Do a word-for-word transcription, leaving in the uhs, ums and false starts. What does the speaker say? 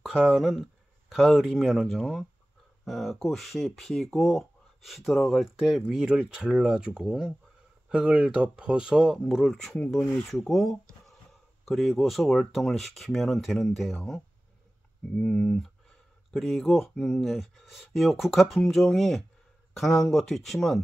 국화는 가을이면은요, 어, 꽃이 피고 시들어갈 때 위를 잘라주고 흙을 덮어서 물을 충분히 주고 그리고서 월동을 시키면 되는데요. 음, 그리고 음, 이 국화 품종이 강한 것도 있지만.